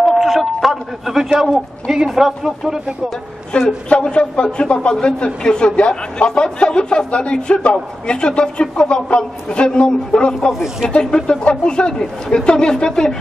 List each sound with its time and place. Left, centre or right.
0.0 s a man's voice: centre
3.5 s a man's voice: left